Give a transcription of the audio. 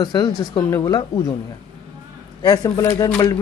Cells, जिसको हमने बोला oogonia. As simple as that.